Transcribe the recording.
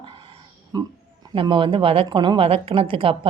நம்ம வந்து வதக்கணும். வதக்கினதுக்கு அப்புறம்.